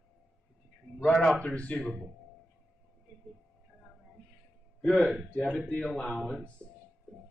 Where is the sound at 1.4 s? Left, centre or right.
Centre.